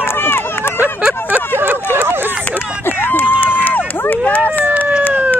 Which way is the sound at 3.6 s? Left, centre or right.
Left.